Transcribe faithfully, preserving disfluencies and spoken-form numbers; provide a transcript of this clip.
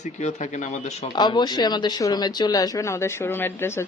কেউ থাকেন আমাদের শপে অবশ্যই আমাদের শোরুমে চলে আসবেন। আমাদের শোরুম অ্যাড্রেস।